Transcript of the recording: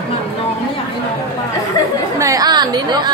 น้องไม่อยากให้น้องไป ไหนอ่านดิไหน